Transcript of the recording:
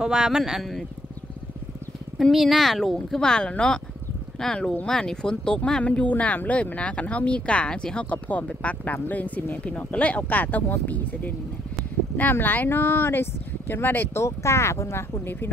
ราะว่ามันมีนาโล่งคือว่าล่ะเนาะ นาโล่งมานี่ฝนตกมามันอยู่น้ำเลยแม่นะ คันเฮามีกล้าจั่งซี้ เฮาก็พร้อมไปปักดำเลยจั่งซี้แหมพี่น้อง ก็เลยเอากล้าแต่หัวปีซะเด้นี่แหม น้ำหลายเนาะ ได้ จนว่าได้ตกกล้าเพิ่นว่า พุ้นเด้พี่น